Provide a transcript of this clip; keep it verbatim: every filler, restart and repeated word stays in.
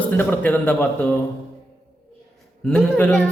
ദിവസത്തിന്റെ പ്രത്യേകത എന്താ പാത്തു? നിങ്ങൾക്കൊരു.